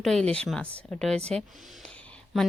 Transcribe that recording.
ইলিশ মাছ, ওটা হয়েছে মানে।